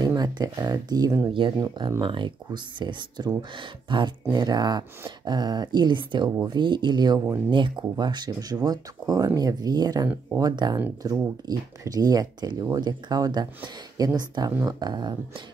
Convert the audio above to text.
Imate divnu jednu majku, sestru, partnera, ili ste ovo vi ili je ovo neko u vašem životu ko vam je vjeran, odan drug i prijatelj. Ovdje kao da jednostavno